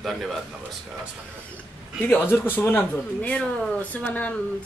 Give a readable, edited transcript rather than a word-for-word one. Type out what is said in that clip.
धन्यवाद, नमस्कार। दिदी, हजुरको शुभ नाम जोड्नु। मेरो शुभ नाम।